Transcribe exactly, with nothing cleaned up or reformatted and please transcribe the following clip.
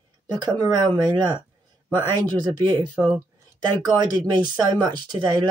Look at them around me, look. My angels are beautiful. They've guided me so much today.